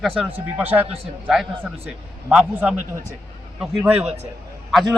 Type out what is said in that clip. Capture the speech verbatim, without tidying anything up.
হাসান হয়েছে, বিপাশা হায়াত হয়েছে, জাহিদ হাসান হয়েছে, মাহফুজ আহমেদ হয়েছে, তকির ভাই হয়েছে, আজিজুল।